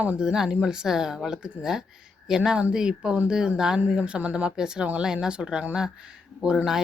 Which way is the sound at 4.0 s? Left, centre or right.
Right.